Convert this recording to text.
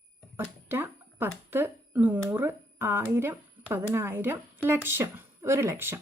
ഒറ്റ, 10, 100, 1000, 10,000, ലക്ഷം, 1 ലക്ഷം.